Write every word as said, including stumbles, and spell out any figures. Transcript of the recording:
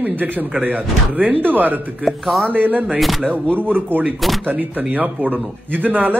Injection கிடையாது. ரெண்டு வாரத்துக்கு காலையில நைட்ல ஒரு ஒரு கோழிக்கும் தனித்தனியா போடணும். இதனால.